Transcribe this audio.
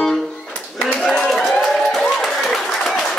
Thank you.